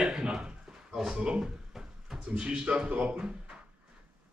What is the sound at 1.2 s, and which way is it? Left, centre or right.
A man's voice, right.